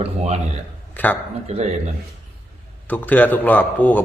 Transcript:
หัวนี่แหละ ครับ มันก็เลยนั่น ทุกเทื่อทุกรอบปู่ก็